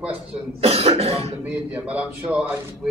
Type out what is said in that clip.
Questions from the media, but I'm sure we.